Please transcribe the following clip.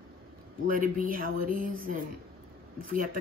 Let it be how it is, and if we have to